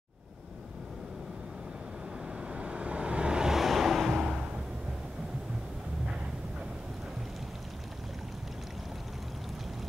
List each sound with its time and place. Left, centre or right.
2.4 s vehicle: right
3.5 s waves: centre